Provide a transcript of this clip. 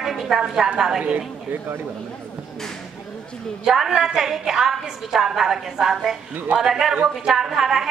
बिना विचारधारा के नहीं है। जानना चाहिए कि आप किस विचारधारा के साथ हैं, और अगर वो विचारधारा है।